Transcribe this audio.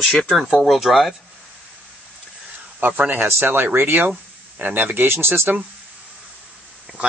Shifter and four-wheel drive. Up front it has satellite radio and a navigation system. And